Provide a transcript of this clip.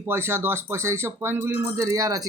পয়সা, 10 পয়সা, এইসব কয়েনগুলির মধ্যে রেয়ার আছে।